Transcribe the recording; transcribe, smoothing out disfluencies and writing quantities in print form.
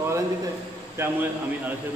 सवालान दिताय. त्यामुळे आमी हांगासर.